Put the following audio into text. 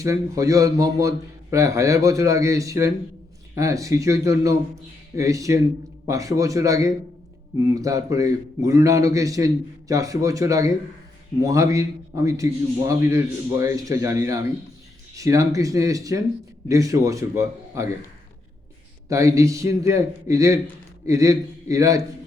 হজরত মোহাম্মদ প্রায় 1000 বছর আগে এসেছিলেন। হ্যাঁ, শ্রীচৈতন্য এসছেন 500 বছর আগে, তারপরে গুরু নানক এসছেন 400 বছর আগে, মহাবীর, আমি ঠিক মহাবীরের বয়সটা জানি না আমি, শ্রীরামকৃষ্ণ এসছেন 150 বছর আগে। তাই নিশ্চিন্তে এরা।